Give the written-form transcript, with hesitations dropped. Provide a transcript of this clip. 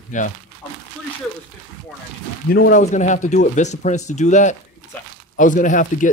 Yeah. I'm pretty sure it was $54.99. You know what I was going to have to do at Vistaprints to do that? I was going to have to get